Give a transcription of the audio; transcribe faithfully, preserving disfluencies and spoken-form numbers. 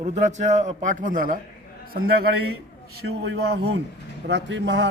रुद्राचा पाठ पण झाला. संध्याकाळी शिवविवाह होऊन रात्री महा.